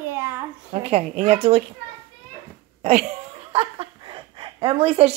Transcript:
Yeah. Sure. Okay, and you have to look. Emily says.